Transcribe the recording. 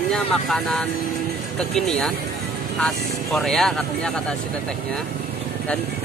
Makanan kekinian khas Korea katanya, kata si tetehnya. Dan